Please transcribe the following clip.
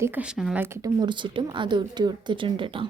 കഷ്ണങ്ങളാക്കിയിട്ട് മുറിച്ചിട്ടും അത് ഇട്ട് കൊടുത്തിട്ടുണ്ട് കേട്ടോ.